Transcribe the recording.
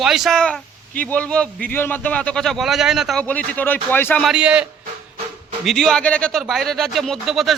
পয়সা কি বলবো, ভিডিওর মাধ্যমে এত কথা বলা যায় না, তাও বলেছি তোর ওই পয়সা মারিয়ে ভিডিও আগে রেখে তোর বাইরের রাজ্যে মধ্যপ্রদেশ।